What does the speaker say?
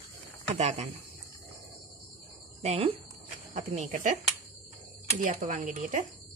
හදාගන්නවා. දැන් අපි මේකට ඉඳිආප්ප වංගෙඩියට.